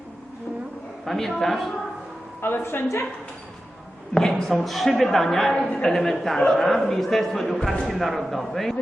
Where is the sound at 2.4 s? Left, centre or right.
Left.